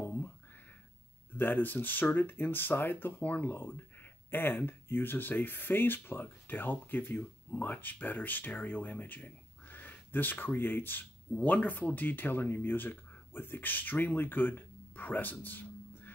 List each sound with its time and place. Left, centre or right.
1.4 s speech: left